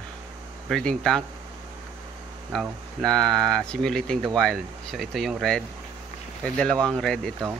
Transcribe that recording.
Breeding tank, no, na simulating the wild. So ito yung red. So dalawang red ito.